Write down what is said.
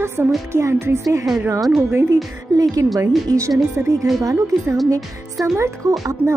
समर्थ की एंट्री से हैरान हो गई थी, लेकिन वहीं ईशा ने सभी घर वालों के सामने समर्थ को अपना